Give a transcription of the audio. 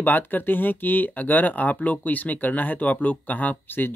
बात करते हैं कि अगर आप लोग को इसमें करना है तो आप लोग कहाँ से